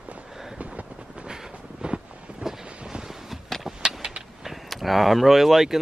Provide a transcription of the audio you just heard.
I'm really liking